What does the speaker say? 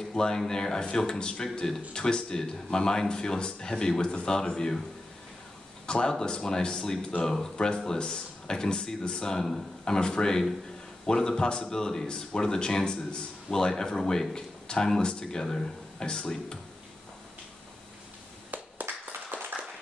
Lying there, I feel constricted, twisted. My mind feels heavy with the thought of you. Cloudless when I sleep, though, breathless, I can see the sun. I'm afraid. What are the possibilities? What are the chances? Will I ever wake? Timeless together, I sleep.